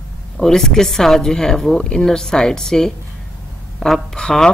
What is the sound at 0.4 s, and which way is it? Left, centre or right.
Speech, centre.